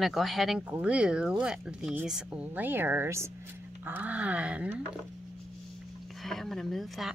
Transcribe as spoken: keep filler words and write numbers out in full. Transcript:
Gonna go ahead and glue these layers on. Okay, I'm gonna move that.